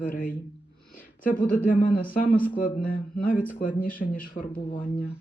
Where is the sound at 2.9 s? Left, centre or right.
Left.